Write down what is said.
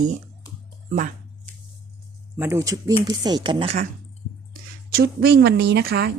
มาดูชุดวิ่งพิเศษกันนะคะ ชุดวิ่งวันนี้นะคะ